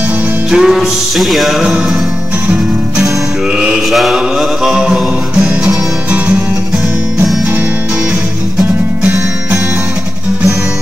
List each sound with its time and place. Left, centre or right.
0.5 s music: centre
3.5 s mantra: centre
3.9 s music: centre
5.4 s music: right